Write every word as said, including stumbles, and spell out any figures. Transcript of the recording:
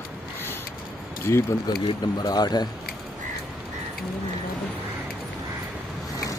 जी पंत का gate number आठ है।